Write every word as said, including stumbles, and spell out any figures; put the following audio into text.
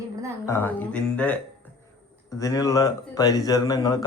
ആ, ഇതിന്റെ ഇതിനുള്ള പരിചരണങ്ങൾ.